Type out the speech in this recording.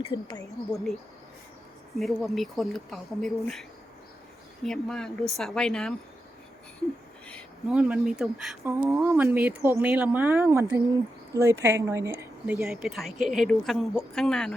ขึ้นไปข้างบนอีก ไม่รู้ว่ามีคนหรือเปล่าก็ไม่รู้นะ เงียบมากดูสระว่ายน้ำ โน่นมันมีตรง อ๋อ มันมีพวกนี้ละมั้ง มันถึงเลยแพงหน่อยเนี่ยเดี๋ยวยายไปถ่ายให้ดูข้างหน้าหน่อย